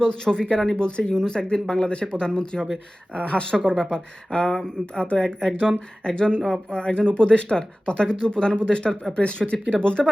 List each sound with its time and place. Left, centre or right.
0.0 s speech: left
1.1 s speech: left
3.2 s speech: left
3.5 s speech: left
6.7 s speech: left
9.4 s speech: centre
9.8 s speech: left